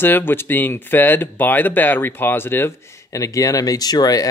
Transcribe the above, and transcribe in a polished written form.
Which being fed by the battery positive. And again, I made sure I